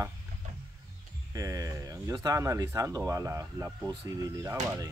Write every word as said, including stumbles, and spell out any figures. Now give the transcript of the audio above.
Eh, yo estaba analizando, ¿va? La, la posibilidad, ¿va? De,